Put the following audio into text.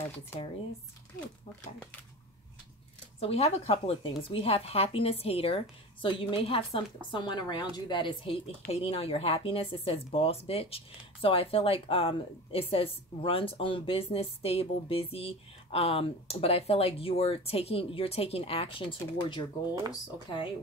Sagittarius. Ooh, okay. So we have a couple of things. We have happiness hater. So you may have someone around you that is hating on your happiness. It says boss bitch. So I feel like it says runs own business, stable, busy. But I feel like you're taking action towards your goals. Okay.